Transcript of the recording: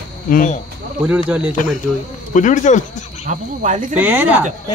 പുലി പിടിച്ച വല്യച്ഛൻ മരിച്ചുപോയി. പുലി പിടിച്ച പേരാ.